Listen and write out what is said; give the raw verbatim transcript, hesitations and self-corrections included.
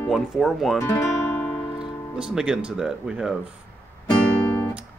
One, four, one. Listen again to that. We have.